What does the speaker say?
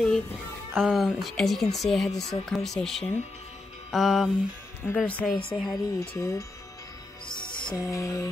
As you can see, I had this little conversation. I'm gonna say hi to YouTube. Say.